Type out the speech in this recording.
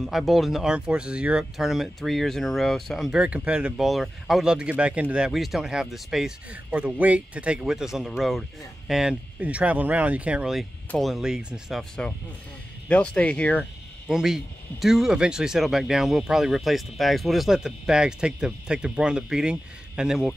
I bowled in the Armed Forces of Europe tournament 3 years in a row, so I'm a very competitive bowler. I would love to get back into that. We just don't have the space or the weight to take it with us on the road. Yeah. And when you're traveling around, you can't really bowl in leagues and stuff, so they'll stay here. When we do eventually settle back down, we'll probably replace the bags. We'll just let the bags take the brunt of the beating, and then we'll